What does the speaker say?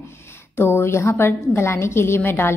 तो यहाँ पर गलाने के लिए मैं डाल